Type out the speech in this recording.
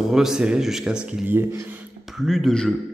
Resserrer jusqu'à ce qu'il y ait plus de jeu.